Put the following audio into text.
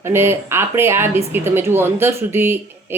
અને આપણે આ બિસ્કિટ તમે જુઓ, અંદર સુધી.